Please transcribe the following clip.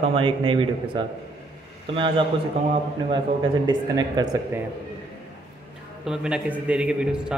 हमारी एक नई वीडियो के साथ। तो मैं आज आपको सिखाऊंगा आप अपने वाईफाई को कैसे डिस्कनेक्ट कर सकते हैं। तो मैं बिना किसी देरी के वीडियो स्टार्ट।